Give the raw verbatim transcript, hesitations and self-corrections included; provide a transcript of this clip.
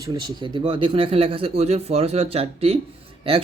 সেগুলো শিখিয়ে দিব। দেখুন, এখানে লেখা আছে ওজুর ফরজ হলো চারটি। এক।